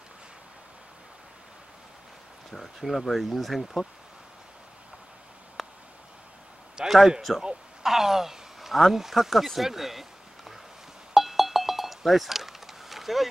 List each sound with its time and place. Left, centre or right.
2.5 s speech: centre
5.6 s a sound: centre
7.1 s speech: centre
11.1 s cowbell: centre